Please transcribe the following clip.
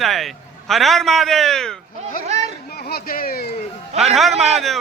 Har Har Mahadev. Har Har Mahadev. Har Har Mahadev.